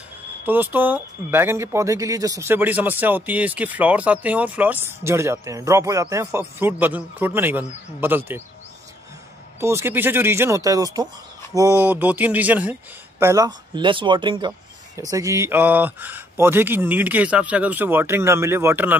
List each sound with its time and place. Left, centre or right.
0.5 s speech: centre
9.6 s speech: centre